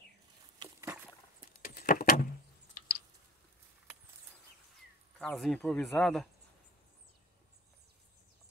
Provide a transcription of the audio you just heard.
Casinha improvisada.